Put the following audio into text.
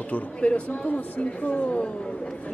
Pero son como cinco.